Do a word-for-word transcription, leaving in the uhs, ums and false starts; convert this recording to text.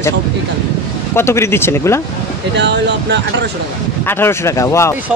সব এই কালার। কত করে দিচ্ছেন এগুলা? এটা হলো আপনার আঠারোশো টাকা। আঠারোশো টাকা, ওয়াও।